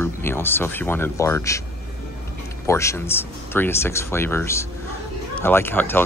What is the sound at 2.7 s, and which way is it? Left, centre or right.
Speech, centre.